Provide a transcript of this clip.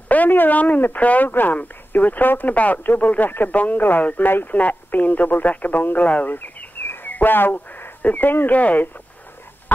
Earlier on in the programme, you were talking about double-decker bungalows, maisonettes being double-decker bungalows. Well, the thing is,